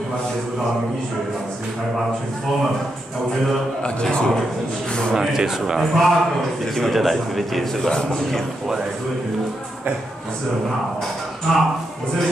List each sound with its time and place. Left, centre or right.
3.8 s a man's voice: centre
5.1 s a man's voice: centre
11.5 s a man's voice: centre